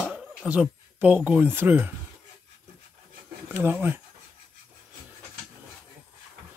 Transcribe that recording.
There's a bolt going through. Go that way.